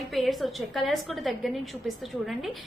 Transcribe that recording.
Pairs వచ్చాయి. Colours కూడా దగ్గర నుంచి చూపిస్తూ చూడండి.